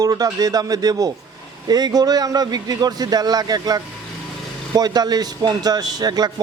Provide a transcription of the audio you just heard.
গরুটা যে দামে দেব, এই গরুই আমরা বিক্রি করছি 1.5 লাখ, 1 লাখ 45, 50, 1 লাখ।